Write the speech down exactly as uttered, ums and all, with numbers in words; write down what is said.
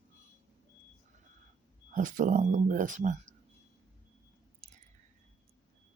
Hastalandım resmen.